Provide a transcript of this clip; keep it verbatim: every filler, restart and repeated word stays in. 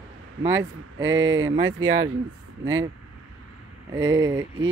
Mais, é, mais viagens, né? É, e